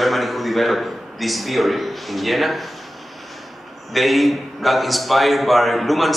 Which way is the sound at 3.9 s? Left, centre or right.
Centre.